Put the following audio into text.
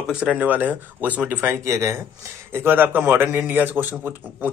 Topics रहने वाले हैं वो इसमें डिफाइन किए गए हैं। इसके बाद आपका मॉडर्न इंडिया से क्वेश्चन।